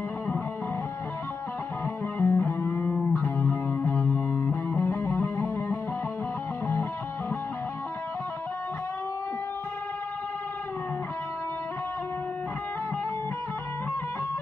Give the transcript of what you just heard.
(no speech)